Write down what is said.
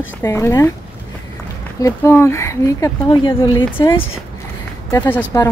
Στέλλα. Λοιπόν, βγήκα, πάω για δουλίτσες. Δεν θα σας πάρω.